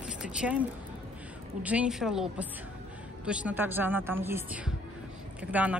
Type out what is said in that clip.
Встречаем у Дженнифер Лопес. Точно так же она там есть, когда она